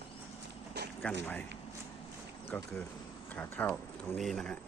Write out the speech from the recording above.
กั้นไว้ ก็คือขาเข้าตรงนี้นะฮะ